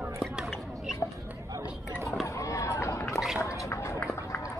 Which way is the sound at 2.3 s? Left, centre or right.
Left.